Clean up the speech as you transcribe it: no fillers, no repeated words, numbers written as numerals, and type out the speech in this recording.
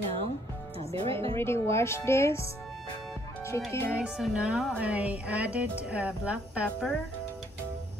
Now, I'll be right back. I already washed this chicken. Alright guys, so now I added black pepper.